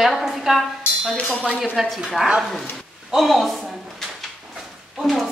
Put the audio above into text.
Ela pra ficar, fazer companhia pra ti, tá? Tá bom. Ô moça. Ô moça.